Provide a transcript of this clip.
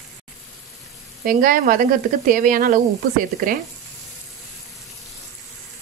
வெங்காயம் வதங்கிறதுக்கு தேவையான அளவு உப்பு சேர்த்துக்கிறேன்.